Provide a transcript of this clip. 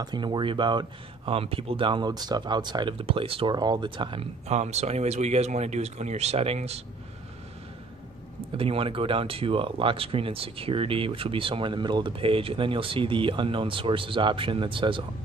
Nothing to worry about. People download stuff outside of the Play Store all the time. So anyways, what you guys want to do is go into your settings. And then you want to go down to lock screen and security, which will be somewhere in the middle of the page. And then you'll see the unknown sources option that says